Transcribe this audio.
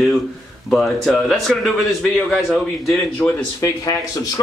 Do. But that's going to do it for this video, guys. I hope you did enjoy this fig hack. Subscribe.